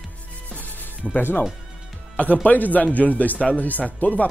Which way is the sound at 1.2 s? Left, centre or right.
Left.